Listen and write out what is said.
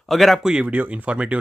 अगर आपको ये वीडियो इन्फॉर्मेटिव